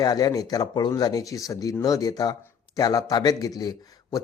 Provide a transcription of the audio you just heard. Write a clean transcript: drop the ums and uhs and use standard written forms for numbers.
आल्याने त्याला पळून जाण्याची संधी न देता त्याला ताब्यात घेतले व.